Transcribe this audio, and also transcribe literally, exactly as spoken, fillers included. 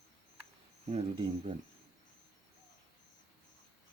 เนี่ยดูดิเพื่อน